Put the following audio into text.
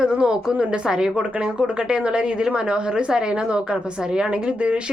ഒന്ന് നോക്കുന്നുണ്ട്. സരയെ കൊടുക്കണമെങ്കിൽ കൊടുക്കട്ടെ എന്നുള്ള രീതിയിൽ മനോഹർ സരേനെ നോക്കണം. അപ്പൊ സരയാണെങ്കിൽ ദേഷ്യം.